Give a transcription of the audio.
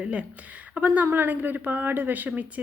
അല്ലേ? അപ്പം നമ്മളാണെങ്കിൽ ഒരുപാട് വിഷമിച്ച്.